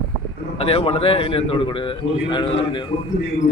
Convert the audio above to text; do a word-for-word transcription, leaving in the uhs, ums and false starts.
അദ്ദേഹം വളരെ വിനയത്തോടു കൂടി അയാൾ പറഞ്ഞു.